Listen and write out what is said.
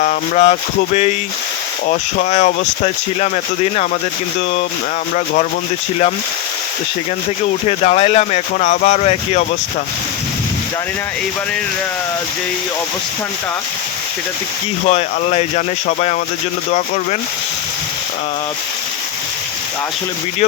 আমরা খুবই অসহায় অবস্থায় ছিলাম এতদিন, আমাদের কিন্তু আমরা ঘরবন্দি ছিলাম, তো সেখান থেকে উঠে দাঁড়াইলাম, এখন আবারও একই অবস্থা। জানি না এইবারের যেই অবস্থানটা সেটাতে কি হয়, আল্লাহ জানে। সবাই আমাদের জন্য দোয়া করবেন। আসলে ভিডিও।